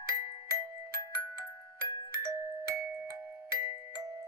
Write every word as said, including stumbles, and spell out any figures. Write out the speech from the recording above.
(no speech)